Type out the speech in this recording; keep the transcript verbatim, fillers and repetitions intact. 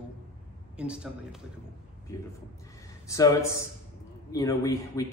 Instantly applicable. Beautiful. So it's, you know, we, we